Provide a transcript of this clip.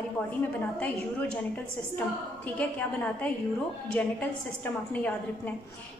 Body में बनाता है यूरोजेनिटल सिस्टम, ठीक है। क्या बनाता है? यूरोजेनिटल सिस्टम, आपने याद रखना है।